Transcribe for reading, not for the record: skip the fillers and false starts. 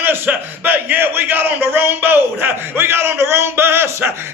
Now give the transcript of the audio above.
Us, but yeah, we got on the wrong boat. We got on the wrong bus.